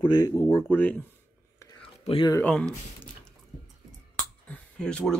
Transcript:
With it, we'll work with it. But here, here's what it